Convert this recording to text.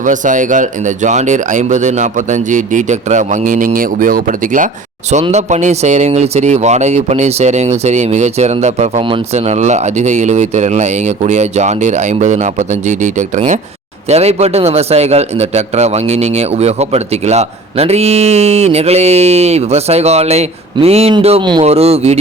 விவசாயிகள் இந்த John Deere 5045 D டிராக்டரை வாங்கி நீங்கள் உபயோகப்படுத்திக்கலாம். சொந்த பணி செய்கிறவங்களும் சரி, வாடகை பணி செய்கிறவங்களும் சரி, மிகச்சிறந்த பெர்ஃபார்மன்ஸு, நல்ல அதிக இழுவை திறனில் இயங்கக்கூடிய ஜாண்டீர் 5045 டி டிராக்டருங்க. தேவைப்பட்ட விவசாயிகள் இந்த டிராக்டரை வாங்கி நீங்கள் உபயோகப்படுத்திக்கலாம். நன்றி நிகழே விவசாயிகளை, மீண்டும் ஒரு வீடியோ.